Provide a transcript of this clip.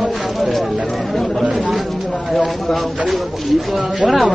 எல்லாமே சூப்பராக இருக்குது.